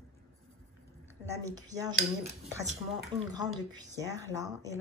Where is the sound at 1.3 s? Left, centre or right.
Centre.